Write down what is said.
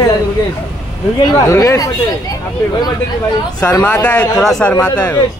दुर्गेश शर्माता है, थोड़ा शर्माता है वो।